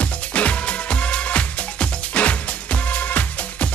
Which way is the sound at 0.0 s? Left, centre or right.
Left.